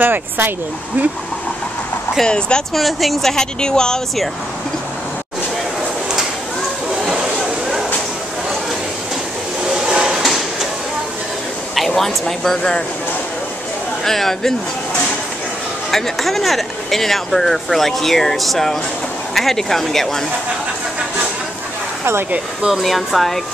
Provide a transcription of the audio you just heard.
So excited. Because that's one of the things I had to do while I was here. I want my burger. I don't know, I haven't had an In-N-Out burger for like years, so I had to come and get one. I like it. Little neon sign.